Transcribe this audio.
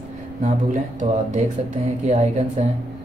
ना भूलें। तो आप देख सकते हैं कि आइकन्स हैं।